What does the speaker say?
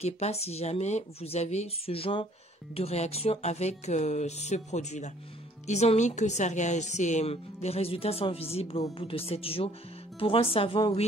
pas si jamais vous avez ce genre de réaction avec ce produit-là. Ils ont mis que les résultats sont visibles au bout de 7 jours. Pour un savon, oui.